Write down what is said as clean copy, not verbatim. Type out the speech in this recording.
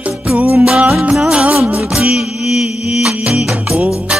তোমাৰ নাম কি? অ।